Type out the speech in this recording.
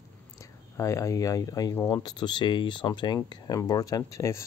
I want to say something important. If